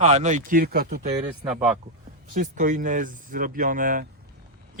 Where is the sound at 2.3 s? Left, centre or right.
Right.